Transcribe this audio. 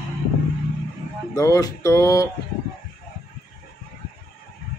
दोस्तों।